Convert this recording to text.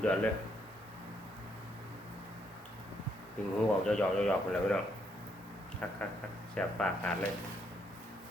ยอดเลย ปิงหูออกหยอกๆหยอกๆคนแล้วพี่น้อง คักคักคักแสบปากขาดเลย